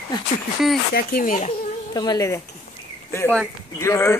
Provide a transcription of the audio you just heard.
De aquí, mira. Tómale de aquí. Juan. Give her.